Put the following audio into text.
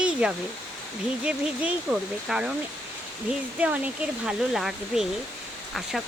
যাবে, ভিজে ভিজেই করবে, কারণ ভিজতে অনেকের ভালো লাগবে আশা।